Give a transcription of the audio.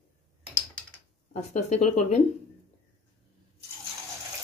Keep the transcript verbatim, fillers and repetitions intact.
আস্তে আস্তে করে করবেন।